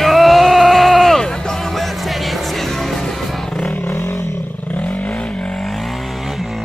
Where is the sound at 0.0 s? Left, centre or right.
Centre.